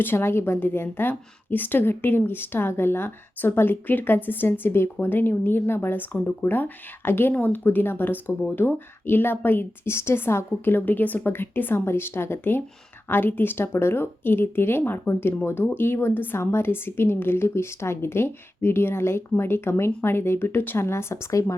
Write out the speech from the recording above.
ಚೆನ್ನಾಗಿ ಬಂದಿದೆ ಅಂತ. ಇಷ್ಟು ಗಟ್ಟಿ ನಿಮ್ಗೆ ಇಷ್ಟ ಆಗಲ್ಲ, ಸ್ವಲ್ಪ ಲಿಕ್ವಿಡ್ ಕನ್ಸಿಸ್ಟೆನ್ಸಿ ಬೇಕು ಅಂದರೆ ನೀವು ನೀರನ್ನ ಬಳಸ್ಕೊಂಡು ಕೂಡ ಅಗೇನ್ ಒಂದು ಕುದಿನ ಬರೆಸ್ಕೋಬೋದು. ಇಲ್ಲಪ್ಪ ಇದು ಇಷ್ಟೇ ಸಾಕು, ಕೆಲವೊಬ್ಬರಿಗೆ ಸ್ವಲ್ಪ ಗಟ್ಟಿ ಸಾಂಬಾರು ಇಷ್ಟ ಆಗುತ್ತೆ, ಆ ರೀತಿ ಇಷ್ಟಪಡೋರು ಈ ರೀತಿಯೇ ಮಾಡ್ಕೊಂಡು ತಿನ್ಬೋದು. ಈ ಒಂದು ಸಾಂಬಾರು ರೆಸಿಪಿ ನಿಮಗೆಲ್ರಿಗೂ ಇಷ್ಟ ಆಗಿದ್ದರೆ ವಿಡಿಯೋನ ಲೈಕ್ ಮಾಡಿ, ಕಮೆಂಟ್ ಮಾಡಿ, ದಯವಿಟ್ಟು ಚಾನಲ್ನ ಸಬ್ಸ್ಕ್ರೈಬ್.